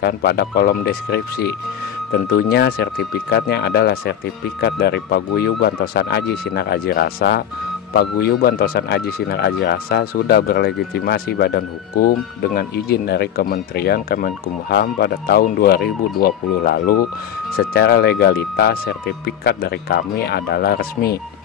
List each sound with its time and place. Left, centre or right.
0.0 s speech: left